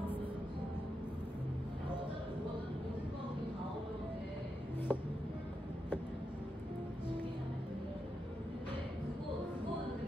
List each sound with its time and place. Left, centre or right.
4.9 s music: centre